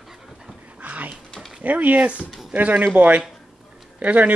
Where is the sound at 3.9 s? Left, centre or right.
Right.